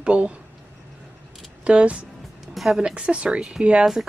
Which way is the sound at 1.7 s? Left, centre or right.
Right.